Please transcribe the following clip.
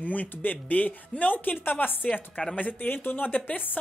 Muito, beber. Não que ele tava certo, cara, mas ele entrou numa depressão.